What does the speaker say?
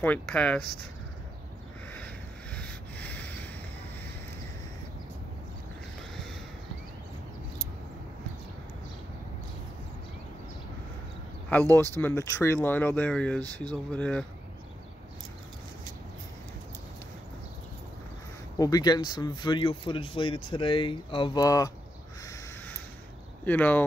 Point past. I lost him in the tree line. Oh, there he is. He's over there. We'll be getting some video footage later today of, you know,